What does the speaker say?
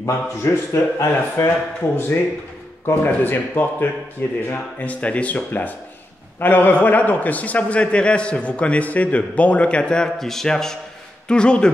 Il manque juste à la faire poser comme la deuxième porte qui est déjà installée sur place. Alors voilà, donc si ça vous intéresse, vous connaissez de bons locataires qui cherchent toujours de